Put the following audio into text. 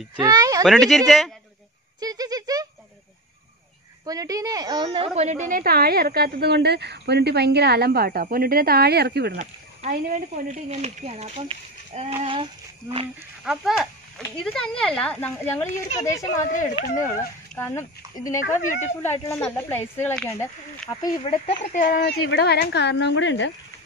പൊന്നുട്ടി ചിരിച്ചേ. ചിരിച്ചേ ചിരിച്ചേ. പൊന്നുട്ടീനെ താഴെ ഇറക്കാത്തത് കൊണ്ട് പൊന്നുട്ടി ഭയങ്കര അലമ്പാട്ടോ. പൊന്നുട്ടിനെ താഴെ ഇറക്കി വിടണം. അതിന് വേണ്ടി പൊന്നുട്ടി ഇങ്ങനെ നിൽക്കുകയാണ്. അപ്പം ഇത് തന്നെയല്ല, ഞങ്ങൾ ഈ ഒരു പ്രദേശം മാത്രമേ എടുക്കുന്നേ ഉള്ളൂ. കാരണം ഇതിനേക്കാൾ ബ്യൂട്ടിഫുൾ ആയിട്ടുള്ള നല്ല പ്ലേസുകളൊക്കെ ഉണ്ട്. അപ്പം ഇവിടുത്തെ പ്രത്യേകത എന്ന് വെച്ചാൽ ഇവിടെ വരാൻ കാരണവും കൂടെ ഉണ്ട്.